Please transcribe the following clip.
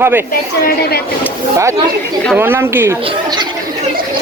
হবে। তোমার নাম কি?